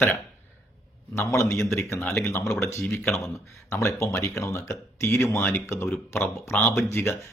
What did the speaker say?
നമ്മളെ നിയന്ത്രിക്കുന്ന, അല്ലെങ്കിൽ നമ്മളിവിടെ ജീവിക്കണമെന്ന്, നമ്മളെപ്പം മരിക്കണമെന്നൊക്കെ തീരുമാനിക്കുന്ന ഒരു പ്രാപഞ്ചിക